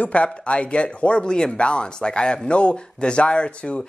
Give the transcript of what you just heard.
Noopept, I get horribly imbalanced. Like I have no desire to